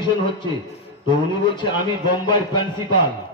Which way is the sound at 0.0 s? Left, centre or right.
Centre.